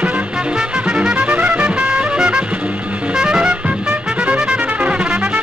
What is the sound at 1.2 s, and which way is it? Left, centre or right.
Music, right.